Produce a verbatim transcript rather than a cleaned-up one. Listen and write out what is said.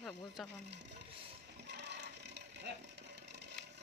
Bocah.